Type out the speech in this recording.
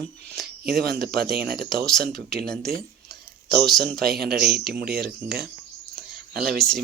இது வந்து பார்த்தீங்கன்னாக்கா 1050லேருந்து 1580 முடிய இருக்குங்க. நல்லா விசிறி.